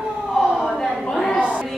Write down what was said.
Oh, that.